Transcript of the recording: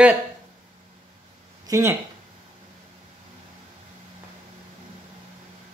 Sini.